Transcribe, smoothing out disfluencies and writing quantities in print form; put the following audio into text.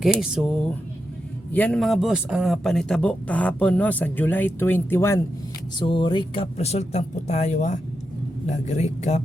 Okay, so yan mga boss ang panitabo kahapon, no, sa July 21. So recap result lang po tayo ha. Nag-recap.